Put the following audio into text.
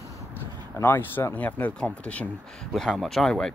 And I certainly have no competition with how much I weigh.